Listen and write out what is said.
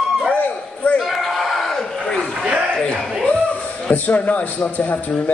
Three, three, three, three. It's so nice not to have to remember.